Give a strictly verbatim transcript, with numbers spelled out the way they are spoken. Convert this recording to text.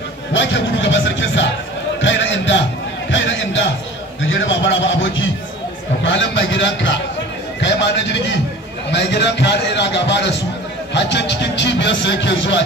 Wake gudu gaba sarkinsa, kai na inda, kai na inda, gajere babara ba aboki, ka kwalin mai gidanka, kai ma na jirgi, mai gidanka ya ina gaba da su, har can cikin cibiyarsa yake zuwa.